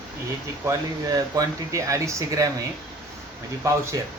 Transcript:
ह्याची quantity 250 gram आहे, म्हणजे पावशेर.